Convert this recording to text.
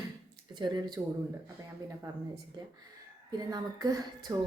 ചെറിയൊരു ചൂടുണ്ട്. അപ്പോൾ ഞാൻ പിന്നെ പറഞ്ഞു വെച്ചില്ല. പിന്നെ നമുക്ക് ചോറ്.